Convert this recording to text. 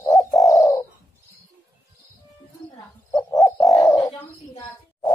(no speech)